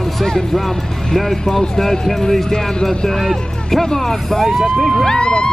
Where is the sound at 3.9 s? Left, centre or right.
Centre.